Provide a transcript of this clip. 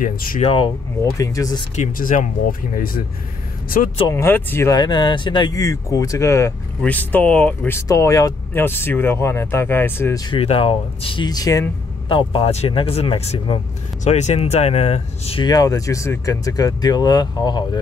点需要磨平，就是 skim，就是要磨平的意思。所以综合起来呢，现在预估这个 restore 要修的话呢，大概是去到7000到8000，那个是 maximum。所以现在呢，需要的就是跟这个 dealer 好好的。